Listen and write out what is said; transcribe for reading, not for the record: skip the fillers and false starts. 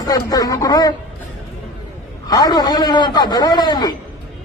ಯುವಕರು ಹಾಡು ಹಗಲಿರುವಂತಹ ದರೋಡೆಯಲ್ಲಿ.